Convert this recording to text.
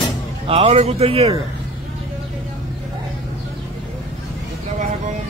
Ahora que usted llega. Yo trabajo con un